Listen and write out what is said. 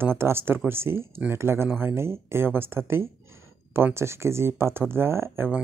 শুধুমাত্র আস্তর করছি, নেট লাগানো হয় নাই। এই অবস্থাতেই 50 কেজি পাথর দেওয়া এবং